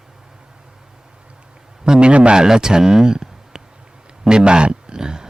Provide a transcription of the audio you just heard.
เมื่อบิณฑบาตแล้วฉันในบาตร